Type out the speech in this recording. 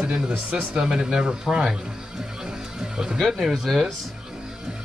Into the system and it never primed. But the good news is